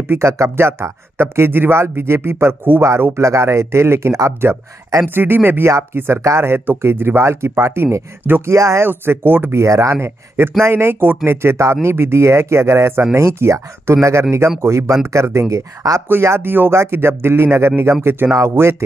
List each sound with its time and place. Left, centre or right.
0.1 s speech: right
3.2 s speech: right
8.8 s speech: right
9.6 s speech: right
16.1 s speech: right